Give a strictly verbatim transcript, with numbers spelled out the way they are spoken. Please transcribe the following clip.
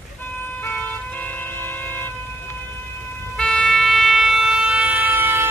(no speech)